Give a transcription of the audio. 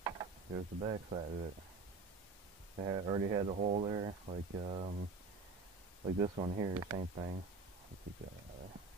Here's the back side of it. It already had a hole there, like this one here, same thing. I'll take that out of there.